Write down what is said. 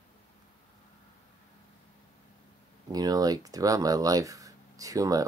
You know, like, throughout my life, two of my